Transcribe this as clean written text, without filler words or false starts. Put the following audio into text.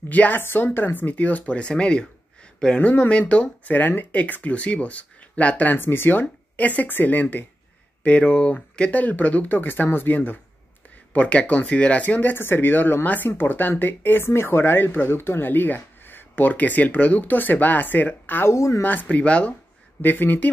Ya son transmitidos por ese medio, pero en un momento serán exclusivos. La transmisión es excelente, pero ¿qué tal el producto que estamos viendo? Porque a consideración de este servidor lo más importante es mejorar el producto en la liga, porque si el producto se va a hacer aún más privado, definitivamente.